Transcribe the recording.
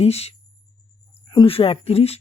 1931।